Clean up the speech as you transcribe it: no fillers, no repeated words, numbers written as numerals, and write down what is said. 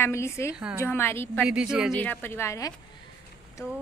Family से, हाँ। जो हमारी दीदी जो मेरा परिवार है। तो।